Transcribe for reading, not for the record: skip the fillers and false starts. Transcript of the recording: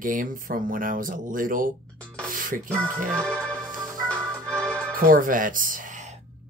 Game from when I was a little freaking kid. Corvette.